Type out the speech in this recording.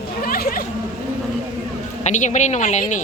อันนี้ยังไม่ได้นอนเลยนี่